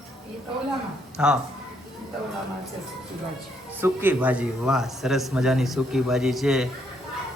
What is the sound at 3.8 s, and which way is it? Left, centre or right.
A man's voice, centre.